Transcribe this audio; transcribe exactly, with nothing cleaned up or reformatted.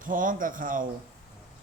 ท้องกับเข่า